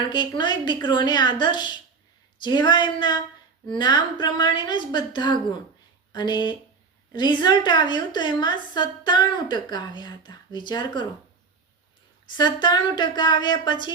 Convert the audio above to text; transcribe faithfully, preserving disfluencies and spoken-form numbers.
કે એકનો એક દીકરો અને આદર્શ જેવા એમના નામ પ્રમાણેના જ બધા ગુણ. અને રિઝલ્ટ આવ્યું તો એમાં સત્તાણું ટકા આવ્યા હતા. વિચાર કરો, સત્તાણું ટકા આવ્યા પછી.